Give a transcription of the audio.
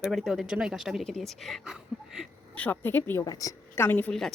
বাড়িতে ওদের জন্য এই গাছটা আমি রেখে দিয়েছি। সব থেকে প্রিয় গাছ কামিনী ফুল গাছ।